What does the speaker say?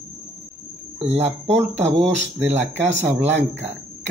La portavoz de la Casa Blanca,